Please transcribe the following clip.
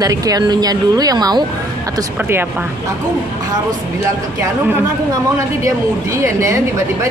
Dari Keanu-nya dulu yang mau atau seperti apa? Aku harus bilang ke Keanu karena aku nggak mau nanti dia moody and then tiba-tiba.